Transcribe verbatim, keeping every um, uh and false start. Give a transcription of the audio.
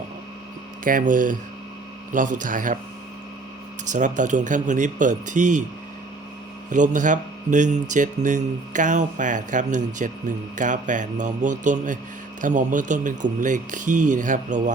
แก้มือ รอบสุดท้ายครับ สำหรับดาวโจนส์ค่ำคืนนี้เปิดที่ ลบนะครับ หนึ่งเจ็ดหนึ่งเก้าแปด ครับ หนึ่งเจ็ดหนึ่งเก้าแปด มองเบื้องต้นเอ้ยถ้ามองเบื้องต้นเป็นกลุ่มเลขคี่นะครับระวัง